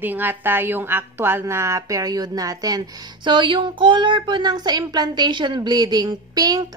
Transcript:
At yung actual na period natin. So, yung color po ng sa implantation bleeding, pink.